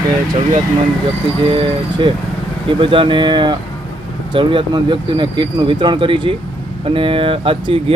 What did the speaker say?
કે જરૂરિયાતમંદ વ્યક્તિ જે છે એ બધાને, જરૂરિયાતમંદ વ્યક્તિને કીટનું વિતરણ કરી છે અને આજથી.